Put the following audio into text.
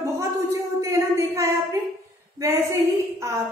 बहुत ऊंचे होते हैं ना, देखा है आपने? वैसे ही आप।